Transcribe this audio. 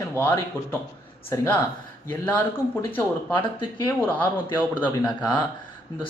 வாரி கொட்டும். சரிங்களா? எல்லாருக்கும் பிடிச்ச ஒரு படத்துக்கே ஒரு ஆர்வம் தேவைப்படுது அப்படின்னாக்கா, இந்த